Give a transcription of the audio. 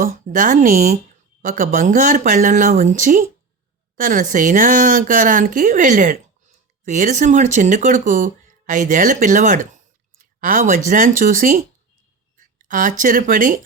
దాన్ని ఒక బంగారు పళ్ళెంలో ఉంచి తన శయనాగారానికి వెళ్ళాడు. వీరసింహుడు చిన్న కొడుకు 5 ఏళ్ల పిల్లవాడు. ఆ వజ్రాన్ని చూసి ఆశ్చర్యపడి.